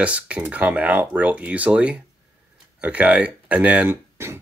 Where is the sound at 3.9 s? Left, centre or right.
Right.